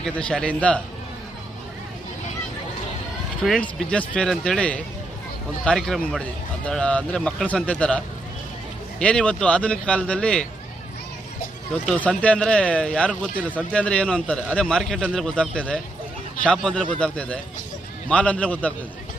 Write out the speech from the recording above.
ಶಾಲೆಯಿಂದ students business fair ಅಂತೇಳಿ ಒಂದು ಕಾರ್ಯಕ್ರಮ ಮಾಡಿದ್ವಿ. ಅದು ಅಂದರೆ ಮಕ್ಕಳ ಸಂತೆ ಥರ. ಏನಿವತ್ತು ಆಧುನಿಕ ಕಾಲದಲ್ಲಿ ಇವತ್ತು ಸಂತೆ ಅಂದರೆ ಯಾರಿಗೂ ಗೊತ್ತಿಲ್ಲ. ಸಂತೆ ಅಂದರೆ ಏನು ಅಂತಾರೆ. ಅದೇ ಮಾರ್ಕೆಟ್ ಅಂದರೆ ಗೊತ್ತಾಗ್ತಾಯಿದೆ, ಶಾಪ್ ಅಂದರೆ ಗೊತ್ತಾಗ್ತಾಯಿದೆ, ಮಾಲ್ ಅಂದರೆ ಗೊತ್ತಾಗ್ತಾಯಿದೆ.